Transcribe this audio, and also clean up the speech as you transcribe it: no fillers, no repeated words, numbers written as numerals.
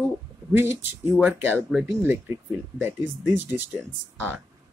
Which you are calculating electric field, that is this distance r.